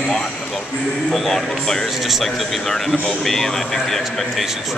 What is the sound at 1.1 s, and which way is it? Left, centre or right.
A man's voice, centre.